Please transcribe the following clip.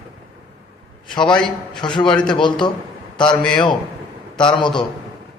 সবাই শ্বশুরবাড়িতে বলতো তার মেয়েও তার মতো।